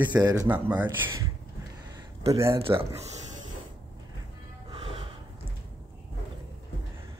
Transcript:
I said, it's not much, but it adds up.